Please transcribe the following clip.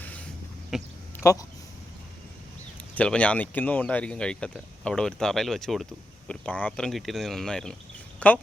കോ. ചിലപ്പോൾ ഞാൻ നിൽക്കുന്നതുകൊണ്ടായിരിക്കും കഴിക്കാത്തത്. അവിടെ ഒരു തറയിൽ വെച്ച് കൊടുത്തു. ഒരു പാത്രം കിട്ടിയിരുന്നെങ്കിൽ നന്നായിരുന്നു. കോ.